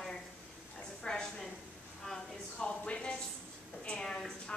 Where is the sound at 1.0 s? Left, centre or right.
Centre.